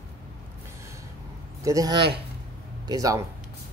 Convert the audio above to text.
Cái thứ hai, cái dòng.